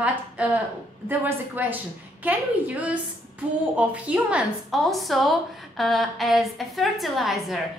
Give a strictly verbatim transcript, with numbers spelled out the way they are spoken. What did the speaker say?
But uh, there was a question, can we use poo of humans also uh, as a fertilizer?